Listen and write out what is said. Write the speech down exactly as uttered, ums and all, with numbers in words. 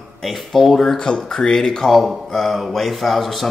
A folder created called uh, WAV files or something.